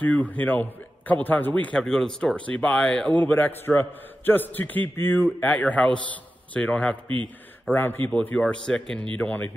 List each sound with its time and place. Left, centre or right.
0.0 s a man's voice: left
7.7 s a man's voice: left
8.4 s a man's voice: centre